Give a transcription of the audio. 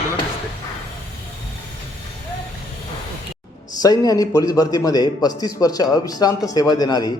मला दिसते. सैन्य आणि पोलीस भरतीमध्ये 35 वर्ष अविश्रांत सेवा देणारी.